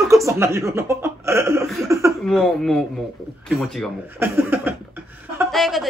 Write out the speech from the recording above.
こそんなん言うの。もう気持ちがもういっぱいいっぱい。ということ。